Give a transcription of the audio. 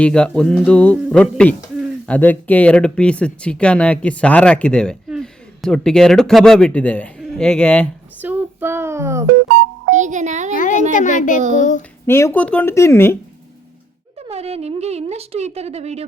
ಈಗ ಒಂದು ರೊಟ್ಟಿ, ಅದಕ್ಕೆ ಎರಡು ಪೀಸ್ ಚಿಕನ್ ಹಾಕಿ ಸಾರು ಹಾಕಿದ್ದೇವೆ, ಒಟ್ಟಿಗೆ ಎರಡು ಕಬಾಬ್ ಇಟ್ಟಿದ್ದೇವೆ. ಹೇಗೆ? ಸೂಪರ್. ಈಗ ನಾವೆಂತ ಮಾಡಬೇಕು? ನೀವು ಕೂತ್ಕೊಂಡು ತಿನ್ನಿ. ಮಾರೆ, ನಿಮಗೆ ಇನ್ನಷ್ಟು ಈ ಥರದ ವಿಡಿಯೋ.